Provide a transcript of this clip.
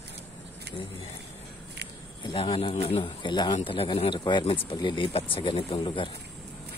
Okay. Kailangan talaga ng requirements paglilipat sa ganitong lugar.